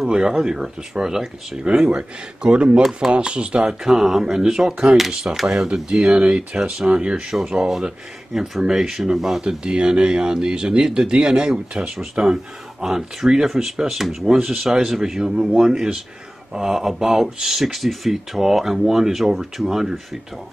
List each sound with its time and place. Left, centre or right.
0.1 s speech: centre
1.9 s speech: centre
3.8 s speech: centre